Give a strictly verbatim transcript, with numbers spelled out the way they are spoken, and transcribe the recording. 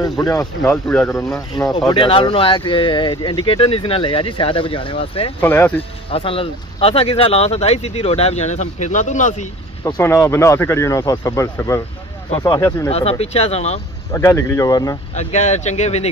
बुढ़िया नाल टुरिया करो ना ना। बुढ़िया नाल उन्होंने आया इंडिकेटर नहीं सी ना लिया जी साइड पर जाने वास्ते। सो लिया सी। असां असां किसा लां सताई सीधी रोड पर जाने, सम फिरना तुरना सी। तो सोना बंदा हथ करी होना सा सबर सबर सो आखिया सी उन्हें। असां पिच्छे जाना। अग्गै निकली जाओ वरना। अग्गै चंगे भी।